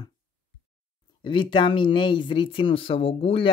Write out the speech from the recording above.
Vitamin E iz ricinusovog ulja.